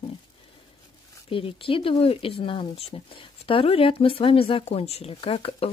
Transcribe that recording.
Перекидываю изнаночный. Второй ряд мы с вами закончили. Как